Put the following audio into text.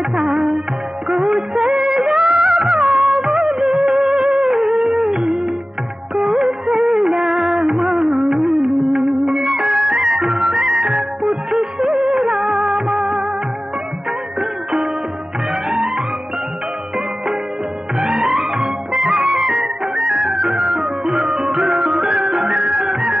Kausalya Mauli, Kausalya Mauli, उठी श्रीरामा.